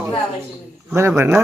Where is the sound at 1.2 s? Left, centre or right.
Right.